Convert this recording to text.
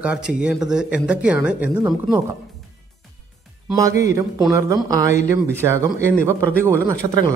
ചെയ്യേണ്ടത് എന്തൊക്കെയാണ് എന്ന് നമുക്ക് നോക്കാം. മകയിരം, പുണർതം, ആയില്യം, വിശാഖം എന്നിവ പ്രതികൂല നക്ഷത്രങ്ങളാണ്.